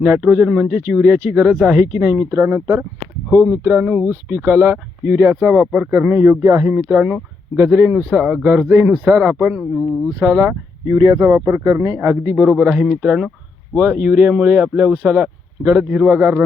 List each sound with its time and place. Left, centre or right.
0.0 s speech: right
0.5 s speech: centre
0.9 s speech: right
1.4 s speech: centre
1.6 s speech: centre
2.3 s a man's voice: right
3.3 s a man's voice: right
6.4 s speech: right
6.7 s a man's voice: right
7.9 s speech: centre
9.4 s speech: centre
10.8 s a man's voice: right
12.5 s speech: centre
13.7 s speech: right